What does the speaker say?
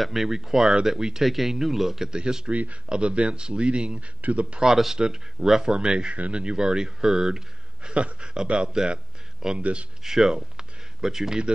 That may require that we take a new look at the history of events leading to the Protestant Reformation, and you've already heard about that on this show. But you need the